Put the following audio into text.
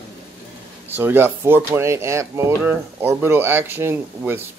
So we got 4.8 amp motor, orbital action with